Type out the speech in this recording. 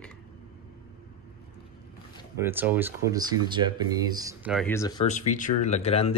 But it's always cool to see the Japanese. All right, here's the first feature, La Grande